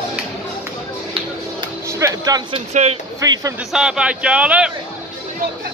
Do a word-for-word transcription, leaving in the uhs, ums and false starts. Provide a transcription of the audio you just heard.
Just a bit of dancing too. Feed from Desire by Gala.